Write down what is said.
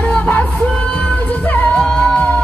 박수 주세요.